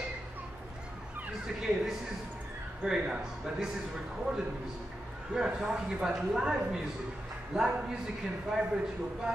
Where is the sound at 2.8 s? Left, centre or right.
Centre.